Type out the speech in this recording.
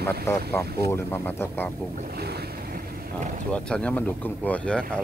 Meter pelampung, 5 meter pelampung gitu. Nah, cuacanya mendukung bos ya.